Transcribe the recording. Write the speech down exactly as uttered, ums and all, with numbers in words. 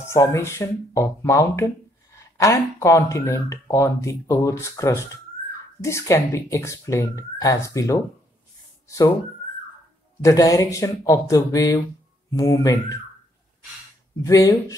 Formation of mountain and continent on the Earth's crust. This can be explained as below. So, the direction of the wave movement. Waves.